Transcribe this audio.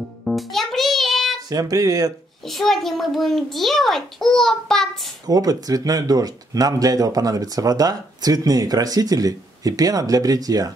Всем привет! Всем привет! И сегодня мы будем делать опыт. Опыт цветной дождь. Нам для этого понадобится вода, цветные красители и пена для бритья.